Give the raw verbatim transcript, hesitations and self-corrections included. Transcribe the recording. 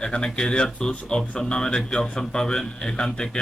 এখানে career choose option নামের একটি অপশন পাবেন। এখান থেকে।